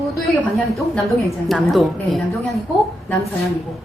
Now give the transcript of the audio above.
또 여기 방향이 또 남동향이잖아요. 남동. 네, 예. 남동향이고 남서향이고.